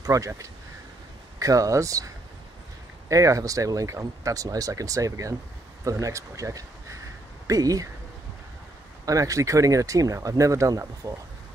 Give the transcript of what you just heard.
Project. Because A, I have a stable income, that's nice, I can save again for the next project. B, I'm actually coding in a team now. I've never done that before.